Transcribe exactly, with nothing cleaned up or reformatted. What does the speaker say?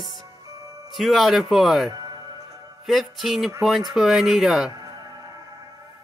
Two out of four. fifteen points for Anita.